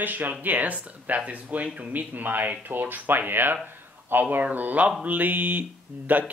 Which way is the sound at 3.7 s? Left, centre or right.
Right.